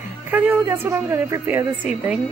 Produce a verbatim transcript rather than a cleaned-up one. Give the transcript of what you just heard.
Can you all guess what I'm going to prepare this evening?